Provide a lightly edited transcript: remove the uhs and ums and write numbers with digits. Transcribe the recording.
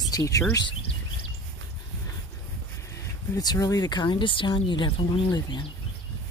Teachers. But it's really the kindest town you'd ever want to live in.